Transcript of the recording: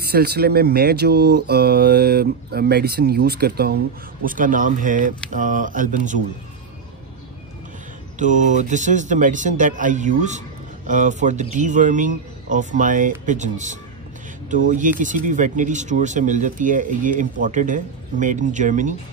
इस सिलसिले में मैं जो मेडिसिन यूज़ करता हूँ उसका नाम है अल्बेंडाजोल। तो this is the medicine that I use for the deworming of my pigeons. तो ये किसी भी वेटनरी स्टोर से मिल जाती है, ये इम्पोर्टेड है, मेड इन जर्मनी।